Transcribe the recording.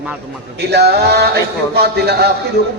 ইলা আন ইউকাতিলা আখিরু।